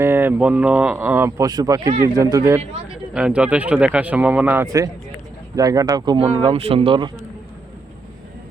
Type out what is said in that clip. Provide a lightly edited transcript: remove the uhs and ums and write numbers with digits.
বন্য পশু পাখি জীবজন্তুদের যথেষ্ট দেখার সম্ভাবনা আছে। জায়গাটাও খুব মনোরম, সুন্দর।